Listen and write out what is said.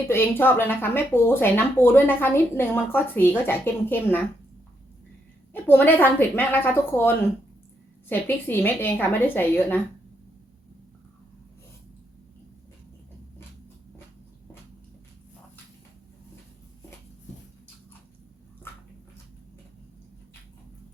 ตัวเองชอบเลยนะคะแม่ปูใส่น้ำปูด้วยนะคะ นิดนึงมันก็สีก็จะเข้มๆนะ แม่ปูไม่ได้ทานเผ็ดมากนะคะ ทุกคน ใส่พริก4 เม็ดเองค่ะ ไม่ได้ใส่เยอะนะ